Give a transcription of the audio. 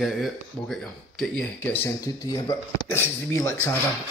Get out, we'll get sent out to you, but this is the wee Lixada.